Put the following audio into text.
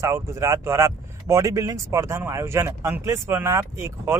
South Gujarat દ્વારા body building સ્પર્ધાનું આયોજન અંકલેશ્વરના એક હોલ.